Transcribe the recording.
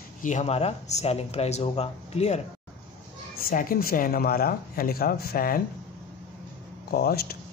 ये हमारा selling price होगा। Clear. Second fan हमारा यहाँ लिखा फैन कॉस्ट।